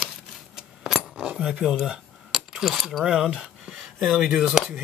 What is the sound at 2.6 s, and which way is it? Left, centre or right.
Speech, centre.